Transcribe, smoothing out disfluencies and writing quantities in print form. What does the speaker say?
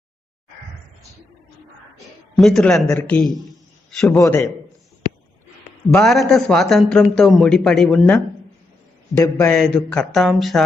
మిత్రులందరికీ శుభోదయం. భారత స్వాతంత్రంతో ముడిపడి ఉన్న 75 కథాంశాలు.